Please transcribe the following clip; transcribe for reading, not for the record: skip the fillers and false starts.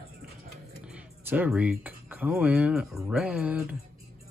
Tarik Cohen, red.